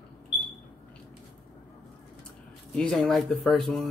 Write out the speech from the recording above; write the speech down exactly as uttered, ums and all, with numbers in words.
These ain't like the first one.